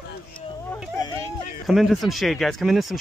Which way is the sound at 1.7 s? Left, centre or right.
Centre.